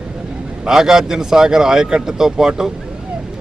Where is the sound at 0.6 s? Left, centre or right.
Centre.